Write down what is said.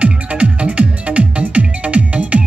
(no speech)